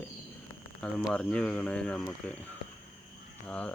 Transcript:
അത് മറിഞ്ഞ് വീണ് നമുക്ക് ആ.